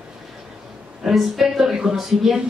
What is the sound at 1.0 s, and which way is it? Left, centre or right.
A woman's voice, centre.